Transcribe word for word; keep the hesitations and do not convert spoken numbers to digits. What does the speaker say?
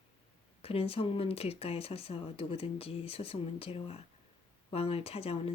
그는 성문 길가에 서서 누구든지 소송 문제로 왕을 찾아오는.